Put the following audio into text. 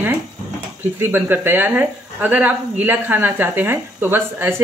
हैं। खिचड़ी बनकर तैयार है। अगर आप गीला खाना चाहते हैं तो बस ऐसे।